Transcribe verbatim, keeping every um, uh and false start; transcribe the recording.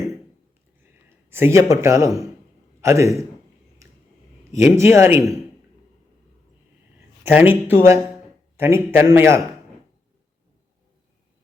செய்யப்பட்டாலும் அது எம்ஜிஆரின் தனித்துவ தனித்தன்மையால்.